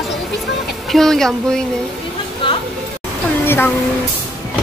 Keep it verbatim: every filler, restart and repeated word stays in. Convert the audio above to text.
비 오는 게 안 보이네. 합니다.